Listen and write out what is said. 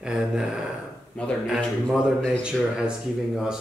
And Mother Nature. And Mother Nature has given us.